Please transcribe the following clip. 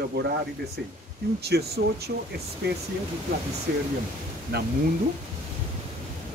Elaborá riba esei. Tin 18 espesie di Platycerium na mundu.